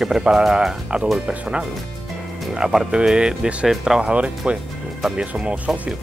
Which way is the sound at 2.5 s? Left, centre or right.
Centre.